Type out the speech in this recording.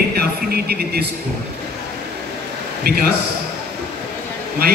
Affinity with this school because my